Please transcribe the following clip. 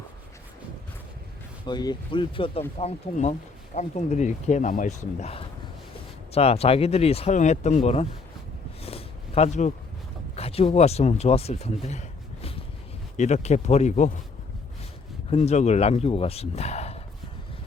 거기 불 피웠던 깡통들이 이렇게 남아 있습니다. 자, 자기들이 사용했던 거는 가지고 갔으면 좋았을 텐데 이렇게 버리고 흔적을 남기고 갔습니다.